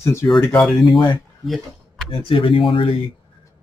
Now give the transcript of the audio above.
Since we already got it anyway. Yeah. And see if anyone really.